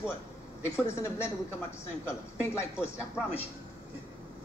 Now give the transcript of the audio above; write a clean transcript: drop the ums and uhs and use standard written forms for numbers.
What? They put us in the blender, we come out the same color. Pink like pussy, I promise you.